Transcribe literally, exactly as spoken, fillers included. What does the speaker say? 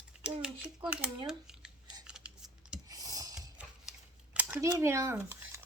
좀 쉽거든요. 그립이랑.